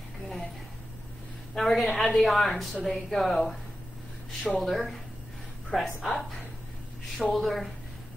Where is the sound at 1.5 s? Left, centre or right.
Centre.